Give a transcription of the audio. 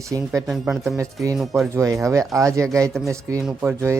સિંગ pattern પણ તમે screen ઉપર જોઈ. હવે આ જે ગાય તમે સ્ક્રીન ઉપર જોઈ.